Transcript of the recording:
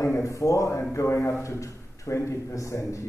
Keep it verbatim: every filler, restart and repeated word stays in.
At four and going up to twenty percent here.